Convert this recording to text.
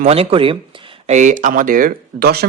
মনে করি এই আমাদের দশমিক।